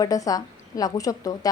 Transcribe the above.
असा लागू शकतो.